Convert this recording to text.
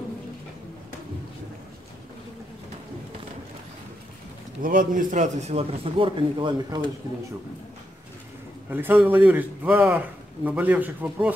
Глава администрации села Красногорка Николай Михайлович Килинчук. Александр Владимирович, два наболевших вопроса.